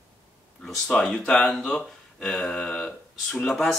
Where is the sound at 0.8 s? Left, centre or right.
Centre.